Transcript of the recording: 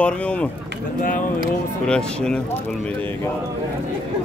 Bormi yo'qmi? Bilmayman, yo'q. Kurashishini bilmaydi ekan.